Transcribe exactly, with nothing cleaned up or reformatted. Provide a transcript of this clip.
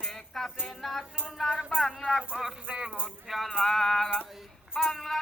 শেখ হাসিনা সোনার বাংলা করছে উজ্জ্বলা। বাংলা।